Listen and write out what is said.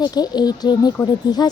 থেকে এই ট্রেনে করে দীঘা।